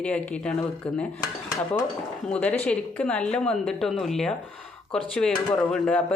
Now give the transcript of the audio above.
ആക്കിയിട്ടാണ് വെക്കുന്നത്. അപ്പോൾ മുതിര ശരിക്കും നല്ല വെന്തിട്ടൊന്നുമില്ല, കുറച്ച് വേവ് കുറവുണ്ട്. അപ്പോൾ